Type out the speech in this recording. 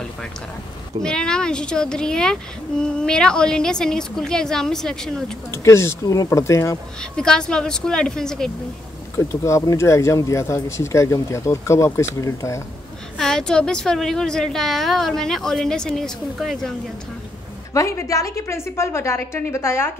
Qualified करा है। मेरा नाम अंशु चौधरी है। मेरा ऑल इंडिया सैनिक स्कूल के एग्जाम में सिलेक्शन हो चुका है। तो किस स्कूल में पढ़ते हैं आप? Vikas global school और डिफेंस एकेडमी। तो आपने जो एग्जाम दिया था, किस चीज़ का एग्जाम दिया था और कब आपका रिजल्ट आया? 24 फरवरी को रिजल्ट आया है और मैंने ऑल इंडिया सैनिक स्कूल का एग्ज़ाम दिया था। वहीं विद्यालय के प्रिंसिपल व डायरेक्टर ने बताया।